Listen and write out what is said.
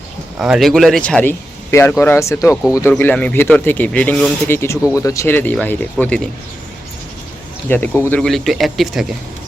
আর রেগুলারই ছাড়ি, পেয়ার করা আছে তো কবুতরগুলি আমি ভিতর থেকেই ব্রিডিং রুম থেকে কিছু কবুতর ছেড়ে দিই বাইরে প্রতিদিন, যাতে কবুতরগুলি একটু অ্যাক্টিভ থাকে।